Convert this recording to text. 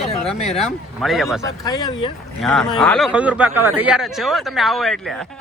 રમે રામ. મળીએ પાછા. ખાઈ આવીએ. હા, હાલો, ખજૂર પાક હવે તૈયાર જ છે હો, તમે આવો એટલે.